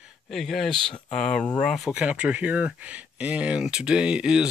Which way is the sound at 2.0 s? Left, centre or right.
Right.